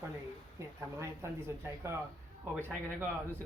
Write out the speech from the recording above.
ก็เลยเนี่ยทำให้ท่านที่สนใจก็เอาไปใช้กันแล้วก็รู้สึก